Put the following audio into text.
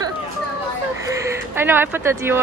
I know, I put the Dior.